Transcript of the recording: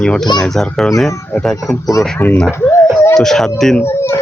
ওঠে নাই, যার কারণে এটা একদম পুরো শুকনা। তো 7 দিন।